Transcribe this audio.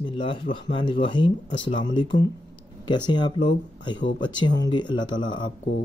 बिस्मिल्लाहिर्रहमानिर्रहीम। अस्सलाम वालेकुम। कैसे हैं आप लोग? I hope अच्छे होंगे। अल्लाह ताला आपको।